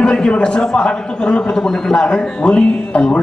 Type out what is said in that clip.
மிக சிறப்பாக அமைத்து பெருமைப்படுத்திக் கொண்டிருக்கிறார்கள். ஒலி அண்ட்.